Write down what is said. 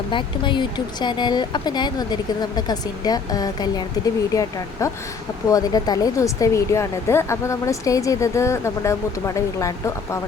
Back to my YouTube channel. അപ്പോൾ ഞാൻ ഇന്ന് വന്നിരിക്കുന്നത് നമ്മുടെ കസിന്റെ കല്യാണത്തിന്റെ വീഡിയോ ആയിട്ടാണ് കേട്ടോ. അപ്പോൾ അതിന്റെ തലേ ദിവസത്തെ വീഡിയോ ആണിത്. അപ്പോൾ നമ്മൾ സ്റ്റേ ചെയ്തത് നമ്മുടെ മൂത്തുമാടെ വീട്ടിലാണ് കേട്ടോ. അപ്പോൾ അവിടെ.